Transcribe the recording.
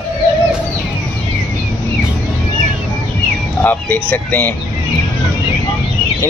आप देख सकते हैं।